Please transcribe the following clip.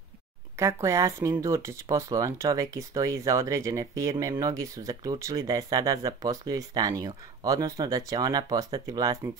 Kako je Asmin Durčić poslovan čovek i stoji iza određene firme, mnogi su zaključili da je sada zaposlio i Staniju, odnosno da će ona postati vlasnica.